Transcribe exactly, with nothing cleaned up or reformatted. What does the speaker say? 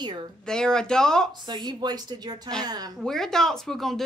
They're adults. So you've wasted your time. We're adults. We're gonna do.